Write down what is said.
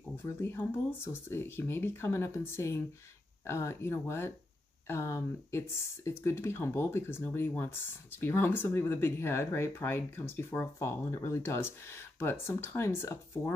Overly humble. So he may be coming up and saying, you know what? It's good to be humble because nobody wants to be around somebody with a big head, right? Pride comes before a fall, and it really does. But sometimes a form